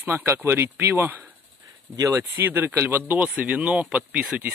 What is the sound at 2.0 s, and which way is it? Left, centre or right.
Speech, right.